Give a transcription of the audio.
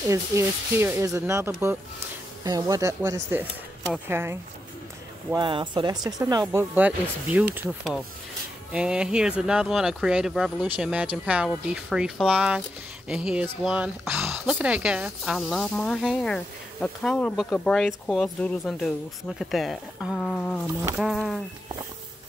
Here is another book. And what is this? Okay. Wow. So that's just a notebook, but it's beautiful. And here's another one, A Creative Revolution, Imagine Power, Be Free, Fly. And here's one. Oh, look at that, guys. I love my hair. A coloring book of braids, coils, doodles, and doos. Look at that. Oh, my God.